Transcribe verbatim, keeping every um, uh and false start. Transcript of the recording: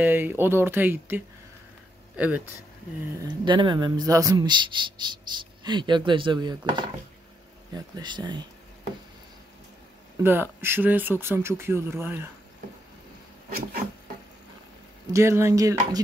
O da ortaya gitti. Evet. E, denemememiz lazımmış. Yaklaş tabii, yaklaş. Yaklaş tabii. Da şuraya soksam çok iyi olur var ya. Gel lan gel. Git.